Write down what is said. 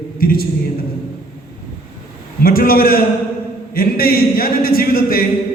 തിരിച്ചറിയേണ്ടത്. മറ്റുള്ളവര് ഞാൻ എന്റെ ജീവിതത്തെ